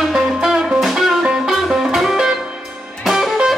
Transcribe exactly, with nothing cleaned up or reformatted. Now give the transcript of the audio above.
(no speech)